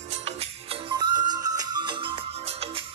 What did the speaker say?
(no speech)